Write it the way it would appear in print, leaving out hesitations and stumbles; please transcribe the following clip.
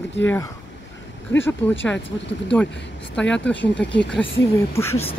Где крыша получается, вот тут вдоль стоят очень такие красивые пушистые.